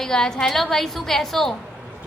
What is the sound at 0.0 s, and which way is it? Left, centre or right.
A woman's voice, centre.